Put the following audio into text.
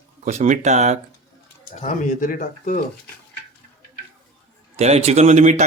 कशा मीठ टाक. थांब, हे तरी टाकतो. त्याला चिकन मध्ये मीठ टाक.